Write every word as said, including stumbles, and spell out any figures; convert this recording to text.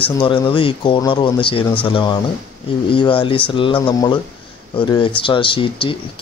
എന്ന് പറയുന്നത് ഈ കോർണർ വന്ന് ചേരുന്ന സ്ഥലമാണ്. ഈ ഈ വാലീസ് എല്ലാം നമ്മൾ ഒരു എക്സ്ട്രാ ഷീറ്റ്.